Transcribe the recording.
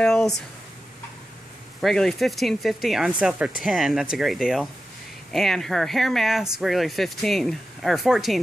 Oils, regularly $15.50, on sale for $10. That's a great deal. And her hair mask, regularly $15 or $14.